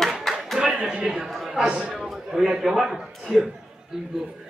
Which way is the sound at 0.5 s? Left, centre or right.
Centre.